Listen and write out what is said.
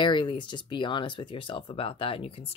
Very least, just be honest with yourself about that, and you can